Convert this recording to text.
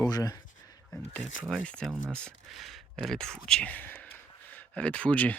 Вже Enterprise, це у нас Red Fuji. Red Fuji.